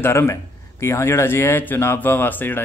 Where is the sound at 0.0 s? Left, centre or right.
Left.